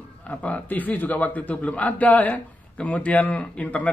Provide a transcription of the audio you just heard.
Apa TV juga waktu itu belum ada ya. Kemudian internet.